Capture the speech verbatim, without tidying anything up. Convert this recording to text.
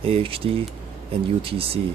A H D, and U T C.